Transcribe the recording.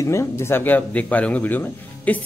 में जैसे आप देख पा रहे होंगे वीडियो में, इस।